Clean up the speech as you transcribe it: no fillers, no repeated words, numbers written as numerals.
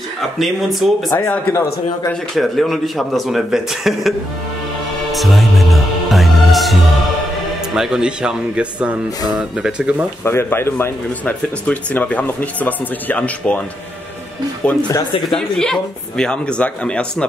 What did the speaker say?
Abnehmen und so. Ah ja, genau, das habe ich noch gar nicht erklärt. Leon und ich haben da so eine Wette. Zwei Männer, eine Mission. Mike und ich haben gestern eine Wette gemacht, weil wir halt beide meinten, wir müssen halt Fitness durchziehen, aber wir haben noch nichts, so was uns richtig anspornt. Und da ist der Gedanke gekommen, wir haben gesagt, am 1.